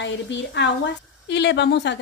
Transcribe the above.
Hervir agua y le vamos a